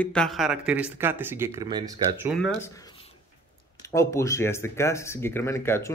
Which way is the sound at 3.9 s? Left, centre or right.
Centre.